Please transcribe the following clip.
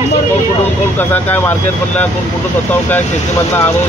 कोण कुठून, कोण कसा काय मार्केटमधला, कोण कुठून स्वतः काय शेतीमधला आणून.